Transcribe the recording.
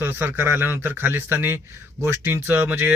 सरकार आल्यानंतर खालिस्तानी गोष्टींचं म्हणजे.